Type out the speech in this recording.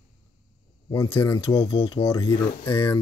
110 and 12 volt water heater and